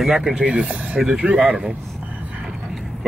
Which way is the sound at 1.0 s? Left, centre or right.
Centre.